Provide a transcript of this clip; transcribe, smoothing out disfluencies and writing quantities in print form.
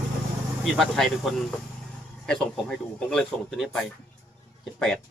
พี่วัดชัยเป็นคน ให้ส่งผมให้ดู ผมก็เลยส่งตัวนี้ไป78